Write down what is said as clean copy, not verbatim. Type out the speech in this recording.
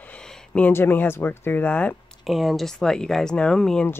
Me and Jimmy has worked through that. And just to let you guys know, me and